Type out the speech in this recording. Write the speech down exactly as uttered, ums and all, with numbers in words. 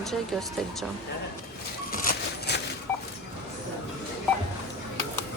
Göstereceğim.